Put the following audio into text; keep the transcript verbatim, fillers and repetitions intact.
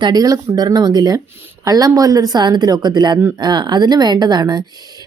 തടികൾ കൊണ്ടുവരണമെങ്കിൽ വള്ളം പോലുള്ളൊരു സാധനത്തിലൊക്കത്തില്ല. അതിന് വേണ്ടതാണ്.